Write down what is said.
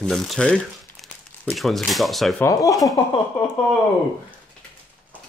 Them two. Which ones have you got so far? Oh!